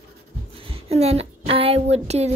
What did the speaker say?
And then I would do the